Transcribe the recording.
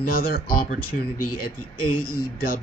Another opportunity at the AEW